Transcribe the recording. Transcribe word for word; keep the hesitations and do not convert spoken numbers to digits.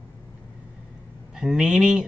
Panini